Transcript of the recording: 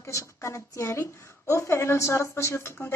في القناة ديالي وفعل الجرس باش يوصلكم.